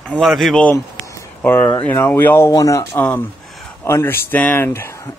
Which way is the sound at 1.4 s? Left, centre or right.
Left.